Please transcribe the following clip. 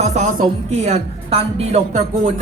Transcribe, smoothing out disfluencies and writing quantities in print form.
สสสมเกียรติ ตันดีลกตระกูล